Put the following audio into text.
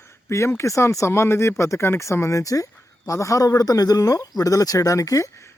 PM Kisan Samman Nidhi పథకానికి సంబంధించి 16వ విడత నిధులను విడుదల చేయడానికి.